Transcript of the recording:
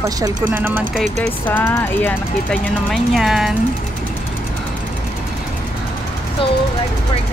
Pasyal ko na naman kayo guys ha. Ayan, nakita nyo naman yan. So, like for